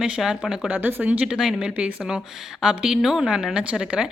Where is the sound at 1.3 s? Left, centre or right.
Centre.